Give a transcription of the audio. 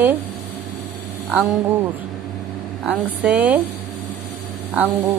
अंगूर, अंग से अंगूर।